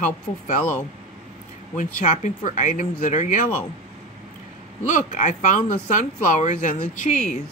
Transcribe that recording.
Helpful fellow when shopping for items that are yellow. Look, I found the sunflowers and the cheese.